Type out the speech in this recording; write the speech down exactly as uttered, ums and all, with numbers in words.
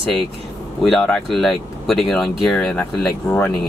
Sake without actually like putting it on gear and actually like running.